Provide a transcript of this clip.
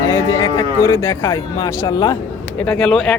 এই যে এক এক করে দেখাই মাশাআল্লাহ। এটা গেল এক।